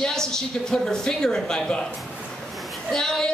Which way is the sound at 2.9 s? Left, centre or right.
Centre.